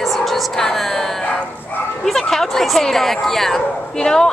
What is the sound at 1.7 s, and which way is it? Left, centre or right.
Speech, left.